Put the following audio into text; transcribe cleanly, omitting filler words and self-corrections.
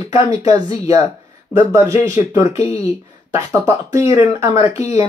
الكاميكازية ضد الجيش التركي تحت تأطير أمريكي.